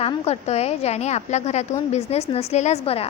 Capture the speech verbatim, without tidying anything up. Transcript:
काम करतोय, ज्याने आपल्या घरातून बिझनेस नसलेलाच बरा.